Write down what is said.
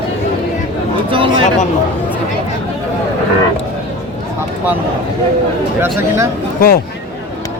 56। 56। বেচা কিনা? কো।